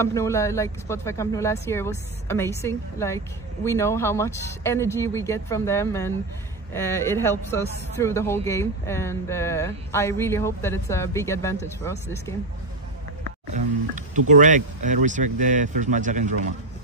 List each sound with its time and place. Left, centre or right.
0.0 s speech: centre
14.3 s speech: right